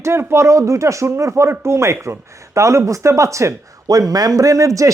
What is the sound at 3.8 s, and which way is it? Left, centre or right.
Speech, right.